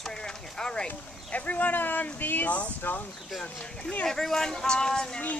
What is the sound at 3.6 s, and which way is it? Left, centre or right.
Speech, centre.